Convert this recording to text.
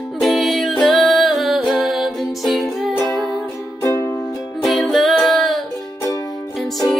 Be loved and she will be loved, and she.